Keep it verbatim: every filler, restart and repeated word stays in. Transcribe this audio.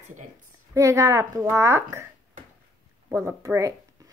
We got a block, well, a brick.